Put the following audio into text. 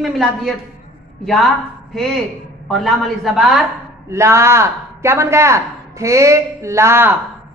में मिला दिए या ठे, और लाम अलिफ ज़बर ला, क्या बन गया? ठेला।